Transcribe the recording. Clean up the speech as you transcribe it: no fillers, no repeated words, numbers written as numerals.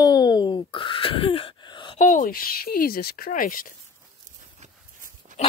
Oh, holy Jesus Christ.